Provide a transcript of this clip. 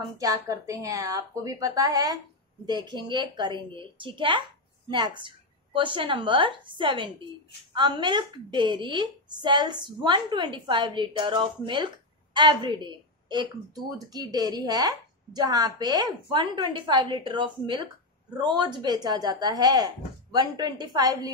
हम क्या करते हैं आपको भी पता है, देखेंगे करेंगे, ठीक है। Next question number 70, a milk dairy sells 125 litre of milk every day. एक दूध की डेयरी है जहां पे 125 litre of milk रोज बेचा जाता है। 125।